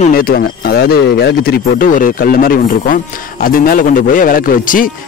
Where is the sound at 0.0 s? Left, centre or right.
Left.